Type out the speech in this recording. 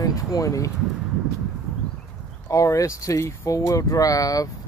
20 RST four-wheel drive.